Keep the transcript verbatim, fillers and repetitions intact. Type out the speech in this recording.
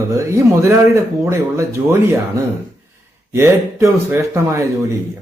ഈ മുതലാളിയുടെ കൂടെയുള്ള ജോലിയാണ് ഏറ്റവും ശ്രേഷ്ഠമായ ജോലി.